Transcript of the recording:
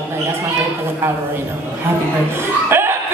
Like, that's my favorite thing about her right now. Happy birthday.